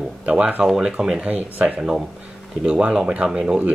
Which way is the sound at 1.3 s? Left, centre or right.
Right.